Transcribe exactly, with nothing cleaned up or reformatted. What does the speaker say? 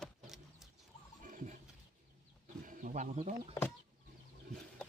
มาวางลงก่อน.